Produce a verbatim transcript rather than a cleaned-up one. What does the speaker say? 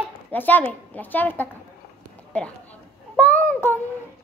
La llave, la llave está acá. Espera.